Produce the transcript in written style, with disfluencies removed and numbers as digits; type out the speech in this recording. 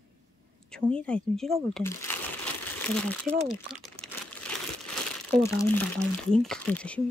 종이다 있으면 찍어볼 텐데. 여기다 찍어볼까? 오, 나온다, 나온다. 잉크가 있어, 심지어.